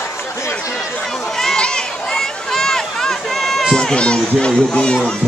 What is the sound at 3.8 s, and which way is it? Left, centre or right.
Speech, centre.